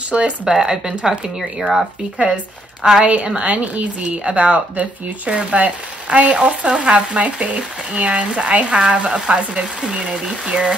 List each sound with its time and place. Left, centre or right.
0.1 s speech: centre
2.8 s speech: centre
3.4 s speech: right